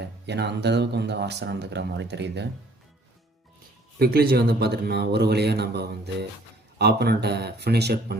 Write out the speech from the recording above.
ஏன்னா அந்த அளவுக்கு வந்து ஹார்ஸாக நடந்துக்கிற மாதிரி தெரியுது. பிக்லிஜி வந்து பார்த்துட்டோம்னா ஒரு வழியாக நம்ம வந்து ஆப்போனண்ட்டை ஃபினிஷ் அப் பண்ணி.